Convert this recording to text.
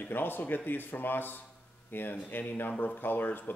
You can also get these from us in any number of colors, but